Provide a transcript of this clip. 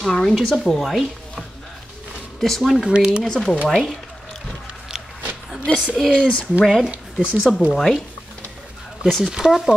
Orange is a boy. This one green is a boy. This is red. This is a boy. This is purple.